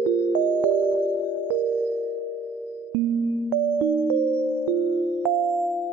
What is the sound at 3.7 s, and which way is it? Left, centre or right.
Music, left.